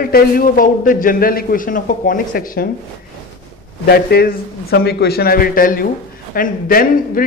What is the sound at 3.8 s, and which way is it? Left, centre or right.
Speech, left.